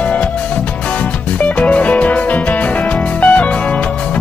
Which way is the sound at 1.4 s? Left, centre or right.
Left.